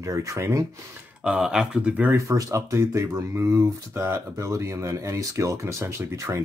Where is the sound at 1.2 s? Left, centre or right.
Centre.